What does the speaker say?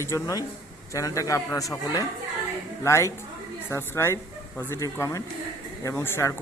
জন্যই চ্যানেলটাকে আপনারা সকলে like, subscribe, positive comment এবং শেয়ার।